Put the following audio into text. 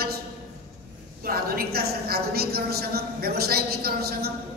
आधुनिकता, आधुनिकीकरणसँग, व्यावसायिकीकरणसँग।